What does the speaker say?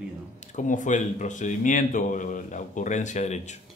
¿Cómo fue el procedimiento o la ocurrencia del hecho?